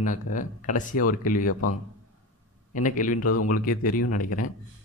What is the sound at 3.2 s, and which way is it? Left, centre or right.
Speech, left.